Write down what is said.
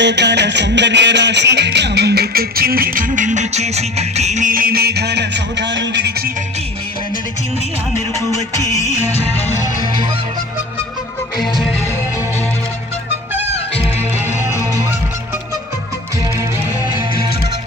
లోకాల సౌందర్య రాశి నా ముందుకొచ్చింది కనువిందు చేసి, ఏ నీలి మేఘాల సౌధాలు విడిచి ఈ నేల నడిచింది ఆ మెరుపు వచ్చి.